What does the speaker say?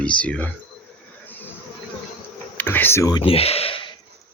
Візію. Сьогодні.